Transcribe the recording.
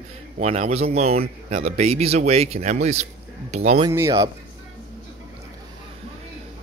when I was alone. Now the baby's awake and Emily's blowing me up.